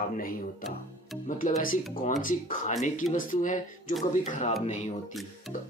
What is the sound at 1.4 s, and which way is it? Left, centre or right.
Speech, left.